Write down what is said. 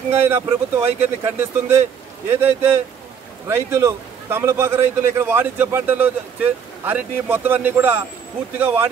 అయినా ప్రభుత్వ వైఖరిని ఖండిస్తుంది. ఏదైతే రైతులు, తమలపాకు రైతులు ఇక్కడ వాణిజ్య పంటలు, అరటి మొత్తం అన్ని కూడా పూర్తిగా.